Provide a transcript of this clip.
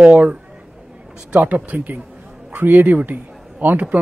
For startup thinking, creativity, entrepreneurship.